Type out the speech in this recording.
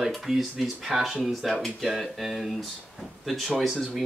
Like these passions that we get and the choices we